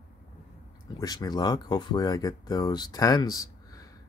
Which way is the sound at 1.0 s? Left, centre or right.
Centre.